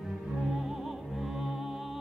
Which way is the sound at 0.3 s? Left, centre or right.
Centre.